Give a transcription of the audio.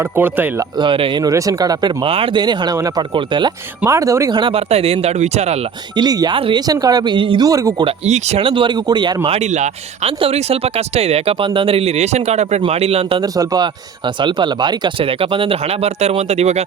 ಪಡ್ಕೊಳ್ತಾ ಇಲ್ಲ. ಏನು ration card update ಮಾಡ್ದೇನೆ ಹಣವನ್ನು ಪಡ್ಕೊಳ್ತಾ ಇಲ್ಲ. ಮಾಡಿದವ್ರಿಗೆ ಹಣ ಬರ್ತಾ ಇದೆ, ಏನು ದೊಡ್ಡ ವಿಚಾರ ಅಲ್ಲ. ಇಲ್ಲಿ ಯಾರು ರೇಷನ್ ಕಾರ್ಡ್ ಇದುವರೆಗೂ ಕೂಡ, ಈ ಕ್ಷಣದವರೆಗೂ ಕೂಡ ಯಾರು ಮಾಡಿಲ್ಲ ಅಂಥವ್ರಿಗೆ ಸ್ವಲ್ಪ ಕಷ್ಟ ಇದೆ. ಯಾಕಪ್ಪ ಅಂತಂದರೆ ಇಲ್ಲಿ ration card update ಮಾಡಿಲ್ಲ ಅಂತಂದರೆ ಸ್ವಲ್ಪ, ಸ್ವಲ್ಪ ಅಲ್ಲ, ಭಾರಿ ಕಷ್ಟ ಇದೆ. ಯಾಕಪ್ಪ ಅಂತಂದರೆ ಹಣ ಬರ್ತಾ ಇರುವಂಥದ್ದು ಇವಾಗ.